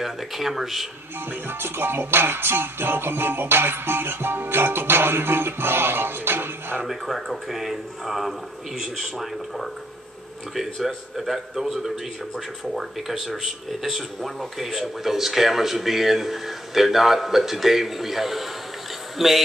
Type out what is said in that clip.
The cameras may not. Took off my white tee, dog. I'm in my wife beater. Got the water in the pot. How to make crack cocaine using slang in the park. Okay, so those are the reasons. Continue to push it forward because this is one location with those cameras would be in. They're not, but today we have it. May.